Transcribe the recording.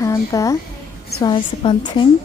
Hand there, as well as the bunting.